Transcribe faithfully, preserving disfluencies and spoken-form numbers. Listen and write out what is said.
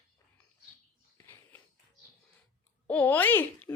โอ้ย